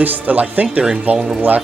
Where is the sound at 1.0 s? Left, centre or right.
Right.